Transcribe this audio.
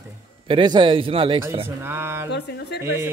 Pero esa es adicional extra. Adicional. Por si no sirve.